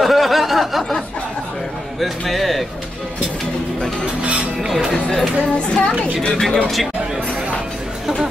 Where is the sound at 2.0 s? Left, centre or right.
Centre.